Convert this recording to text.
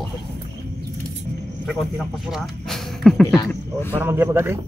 Pre, konti lang posporo ha. Konti lang. O, para magyap agad eh.